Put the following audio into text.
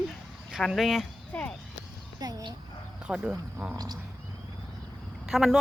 คันด้วยไง ใช่ อย่างนี้ ขอดู อ๋อ ถ้ามันร่วง